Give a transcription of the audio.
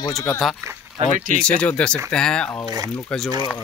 हो चुका था। और पीछे जो देख सकते हैं और हम लोग का जो।